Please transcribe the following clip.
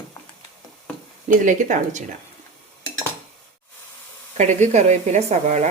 ഇനി ഇതിലേക്ക് താളിച്ചിടാം. കടുക്, കറിവേപ്പില, സവാള.